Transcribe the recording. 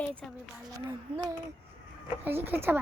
케찹을 발랐는데 다시 케찹.